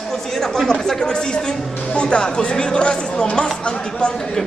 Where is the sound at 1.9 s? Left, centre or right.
Left.